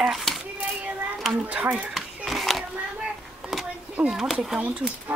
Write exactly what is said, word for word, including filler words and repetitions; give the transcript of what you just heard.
F. I'm tired. Ooh, I'll take that one too.